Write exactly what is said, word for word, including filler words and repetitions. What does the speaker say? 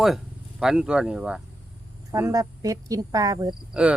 ยฝันตัวนี้ว่ะ ฝันแบบเป็ดกินปลาเบิด เออ